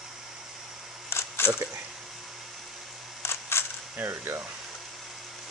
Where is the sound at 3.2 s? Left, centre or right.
Left.